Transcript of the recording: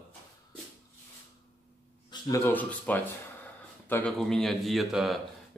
Для того, чтобы спать. Так как у меня диета.